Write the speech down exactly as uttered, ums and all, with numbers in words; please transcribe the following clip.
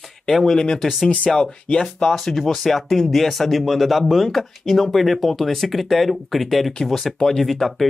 É um elemento essencial e é fácil de você atender essa demanda da banca e não perder ponto nesse critério, o critério que você pode evitar perder.